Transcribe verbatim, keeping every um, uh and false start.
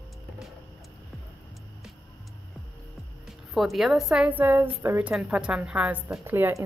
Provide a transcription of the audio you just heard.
For the other sizes, the written pattern has the clear